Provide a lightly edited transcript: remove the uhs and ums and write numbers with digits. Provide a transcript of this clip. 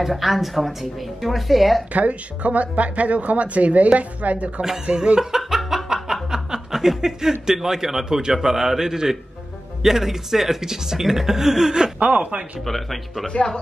And Comet TV. Do you want to see it? Coach, Comet, Backpedal, Comet TV, best friend of Comet TV. Didn't like it and I pulled you up about that idea, did you? Yeah, they can see it. They just seen it. Oh, thank you, Bullet. Thank you, Bullet. See, I've got